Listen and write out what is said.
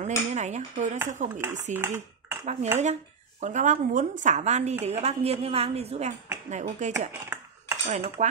Lên như này nhá, hơi nó sẽ không bị xì đi. Bác nhớ nhá. Còn các bác muốn xả van đi thì các bác nghiêng cái van đi giúp em. Này ok chưa? Con này nó quá.